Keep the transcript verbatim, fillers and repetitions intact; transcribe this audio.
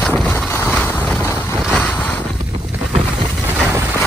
(no speech)